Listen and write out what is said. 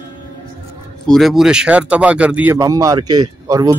पूरे पूरे शहर तबाह कर दिए बम मार के, और वो।